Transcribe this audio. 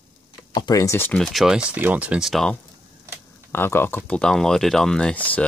Operating system of choice that you want to install. I've got a couple downloaded on this.